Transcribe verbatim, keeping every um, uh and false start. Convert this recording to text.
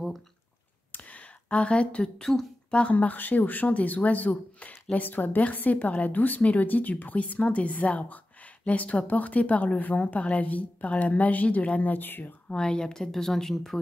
Arrête tout, pars marcher au chant des oiseaux. Laisse-toi bercer par la douce mélodie du bruissement des arbres. Laisse-toi porter par le vent, par la vie, par la magie de la nature. Ouais, il y a peut-être besoin d'une pause.